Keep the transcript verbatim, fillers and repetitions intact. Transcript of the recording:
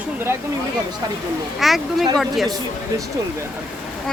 সুন্দর, একদম ইউনিক হবে শাড়ির জন্য। একদমই শাড়ির জন্য গর্জিয়াস। বেশি বেশি চলবে।